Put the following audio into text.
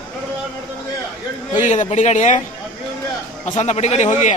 ಹೋಗಿ ಬಡಿಗಾಡಿ ಮಸಂದ ಬಡಿಗಾಡಿ ಹೋಗಿ.